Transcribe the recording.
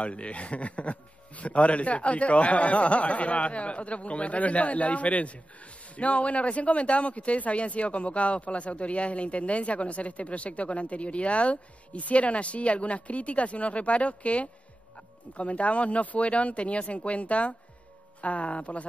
Ahora les explico. Otro punto. Comentaros la diferencia. No, bueno, recién comentábamos que ustedes habían sido convocados por las autoridades de la Intendencia a conocer este proyecto con anterioridad. Hicieron allí algunas críticas y unos reparos que, comentábamos, no fueron tenidos en cuenta por las